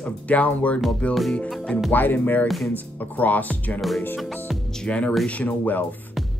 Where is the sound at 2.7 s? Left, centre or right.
Left.